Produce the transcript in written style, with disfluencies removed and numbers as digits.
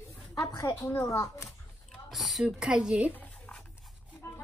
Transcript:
Après, on aura ce cahier.